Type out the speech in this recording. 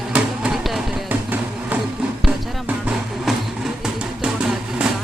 ಎಲ್ಲ ಮರೀತಾ ಇದ್ದಾರೆ. ಅದನ್ನು ನಾವು ಪ್ರಚಾರ ಮಾಡಬೇಕು. ಈ ರೀತಿ ತೊಗೊಂಡಾಗಿ.